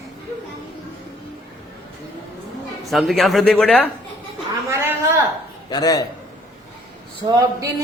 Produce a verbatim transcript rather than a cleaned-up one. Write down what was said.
সামনে কি আপনার দিয়ে গোটা? আমারে। কারে? সব দিন।